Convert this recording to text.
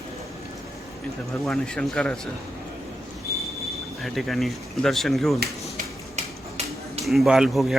इथं भगवान शंकराचं या ठिकाणी दर्शन घेऊन बालभोग ह्या.